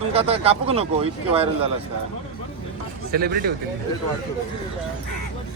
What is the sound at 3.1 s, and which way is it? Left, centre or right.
Speech, right.